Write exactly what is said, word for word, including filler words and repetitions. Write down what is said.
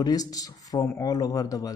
Tourists from all over the world.